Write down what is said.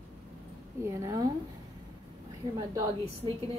You know, I hear my doggy sneaking in.